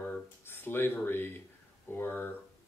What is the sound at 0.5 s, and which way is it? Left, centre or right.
Speech, left.